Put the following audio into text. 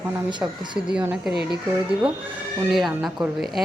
এখন আমি সব কিছু দিয়ে ওনাকে রেডি করে দিব, উনি রান্না করবে।